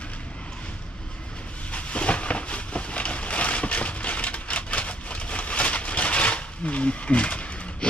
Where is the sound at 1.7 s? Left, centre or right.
Left.